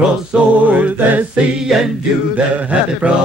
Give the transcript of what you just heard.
Cross o'er the sea and view the happy.